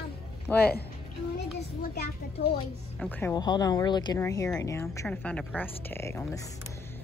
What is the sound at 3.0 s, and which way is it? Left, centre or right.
Speech, centre.